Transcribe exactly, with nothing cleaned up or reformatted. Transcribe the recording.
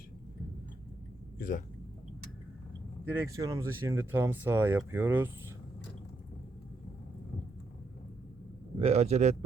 Güzel. Direksiyonumuzu şimdi tam sağa yapıyoruz. Ve acele etme.